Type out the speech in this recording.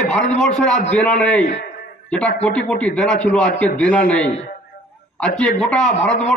ভারতবর্ষের আর দেনা নেই, যেটা কোটি কোটি দেনা ছিল আজকে দেনা নেই। আজকে গোটা ভারতবর্ষ।